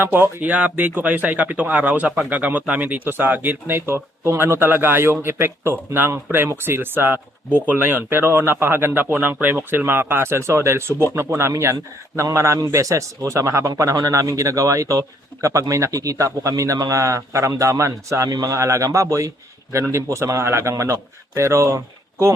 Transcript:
Po, i-update ko kayo sa ikapitong araw sa paggagamot namin dito sa gilt na ito kung ano talaga yung epekto ng Premoxil sa bukol na yon. Pero napakaganda po ng Premoxil, mga kaasenso, dahil subok na po namin yan ng maraming beses o sa mahabang panahon na namin ginagawa ito kapag may nakikita po kami ng mga karamdaman sa aming mga alagang baboy, ganun din po sa mga alagang manok. Pero kung